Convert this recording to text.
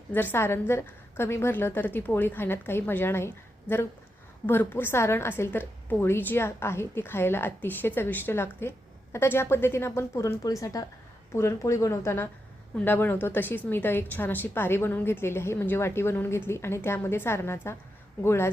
जर सारण जर कमी भरलं तर ती पोळी खाण्यात काही मजा नाही. जर भरपूर सारण असेल तर पोळी जी आहे ती खायला अतिशय चविष्ट लागते. आता ज्या पद्धतीने आपण पुरणपोळी बनवताना उंडा बनवतो तशीच मी तर एक छान अशी पारी बनवून घेतलेली आहे, म्हणजे वाटी बनवून घेतली आणि त्यामध्ये सारणाचा गोळा.